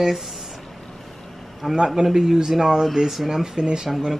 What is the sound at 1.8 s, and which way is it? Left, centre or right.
Speech, centre.